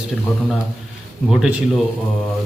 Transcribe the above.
ঘটনা ঘটেছিল।